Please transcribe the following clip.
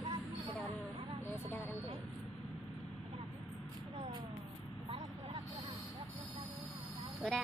ସିଧା କରନ୍ତୁ। ପୁରା।